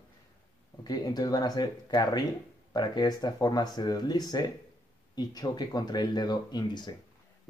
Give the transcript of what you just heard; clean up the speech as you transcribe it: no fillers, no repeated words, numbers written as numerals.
¿Okay? Entonces van a hacer carril para que de esta forma se deslice y choque contra el dedo índice.